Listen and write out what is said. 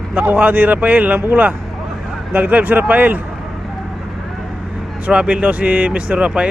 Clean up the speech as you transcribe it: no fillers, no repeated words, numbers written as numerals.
Nakuha ni Rafael ng bola. Nag-drive si Rafael. Travel daw si Mr. Rafael.